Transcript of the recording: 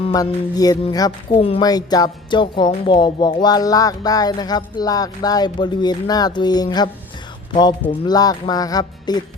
มันเย็นครับ กุ้งไม่จับเจ้าของบ่อบอกว่าลากได้นะครับ ลากได้บริเวณหน้าตัวเองครับ พอผมลากมาครับ ติด